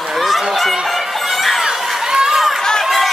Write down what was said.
Pay attention.